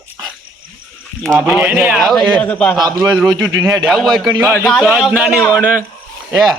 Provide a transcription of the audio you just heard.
આબરૂ હેડ આવ, એ, આબરૂ જ રોજ ઉઠીને હેડ આવું હોય કણીઓ. હજુ કદ નાની વણ. એ.